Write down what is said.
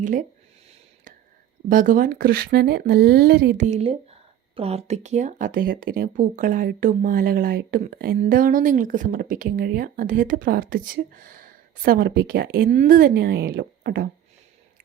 ഭഗവാൻ കൃഷ്ണനെ നല്ല രീതിയിൽ പ്രാർത്ഥിക്കുക. അദ്ദേഹത്തിന് പൂക്കളായിട്ടും മാലകളായിട്ടും എന്താണോ നിങ്ങൾക്ക് സമർപ്പിക്കാൻ കഴിയുക അദ്ദേഹത്തെ പ്രാർത്ഥിച്ച് സമർപ്പിക്കുക, എന്ത് തന്നെ ആയാലും കേട്ടോ.